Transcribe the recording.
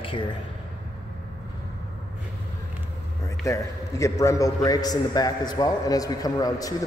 Here. Right there. You get Brembo brakes in the back as well, and as we come around to the